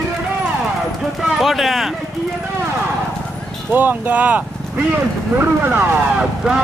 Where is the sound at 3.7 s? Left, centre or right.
Right.